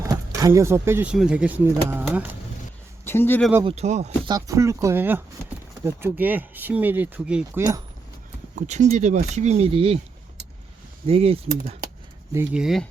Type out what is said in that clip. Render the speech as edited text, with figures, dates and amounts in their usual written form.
당겨서 빼주시면 되겠습니다. 체인지 레버부터 싹 풀릴 거예요. 이쪽에 10mm 2개 있고요. 그 체인지 레버 12mm 4개 있습니다. 4개.